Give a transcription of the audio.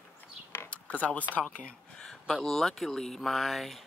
Because I was talking. But luckily, my